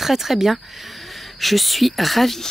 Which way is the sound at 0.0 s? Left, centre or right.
Centre.